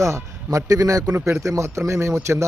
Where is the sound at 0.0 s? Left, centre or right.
Right.